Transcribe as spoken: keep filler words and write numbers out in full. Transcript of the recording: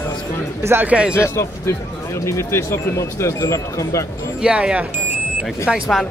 That's fine. Is that okay? Is it? Stop, if, I mean, if they stop him upstairs, they'll have to come back. Yeah, yeah. Thank you. Thanks, man.